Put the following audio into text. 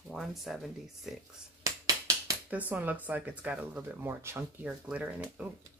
176. This one looks like it's got a little bit more chunkier glitter in it. Ooh.